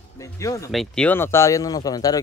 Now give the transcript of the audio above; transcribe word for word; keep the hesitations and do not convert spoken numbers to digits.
veintiuno. veintiuno, estaba viendo unos comentarios.